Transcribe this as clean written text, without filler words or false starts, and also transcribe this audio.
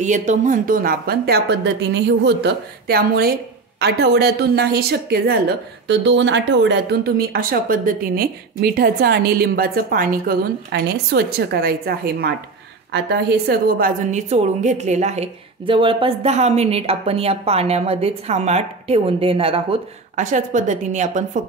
येतं म्हणतो ना आपण, त्या पद्धतीने हे होतं. त्यामुळे आठवड्यातून नाही शक्य झालं तर 2 आठवड्यातून तुम्ही अशा पद्धतीने मिठाचं आणि लिंबाचं पाणी करून आणि स्वच्छ करायचं आहे माठ. आता हे सर्व बाजूंनी चोळून घेतलेलं आहे. जवळपास 10 मिनिट आपण या पाण्यामध्येच हा माठ ठेवून देणार आहोत. अशाच पद्धतीने आपण फक्त